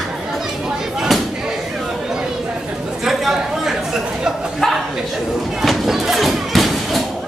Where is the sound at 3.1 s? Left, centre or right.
Centre.